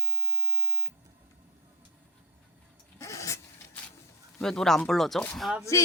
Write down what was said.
왜 노래 안 불러줘?